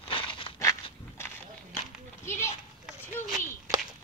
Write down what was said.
Get it to me.